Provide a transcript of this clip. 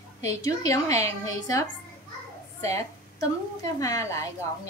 Thì trước khi đóng hàng thì shop sẽ túm cái hoa lại gọn.